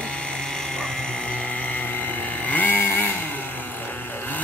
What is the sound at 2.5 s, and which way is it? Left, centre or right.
Chainsaw, left.